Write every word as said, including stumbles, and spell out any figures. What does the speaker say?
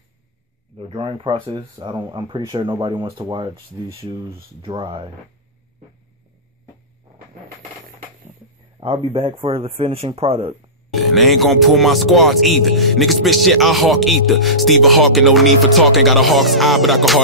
The drying process, I don't, I'm pretty sure nobody wants to watch these shoes dry. I'll be back for the finishing product. And they ain't gonna pull my squads either. Niggas spit shit, I hawk ether. Stephen Hawking, no need for talking. Got a hawk's eye, but I can hardly.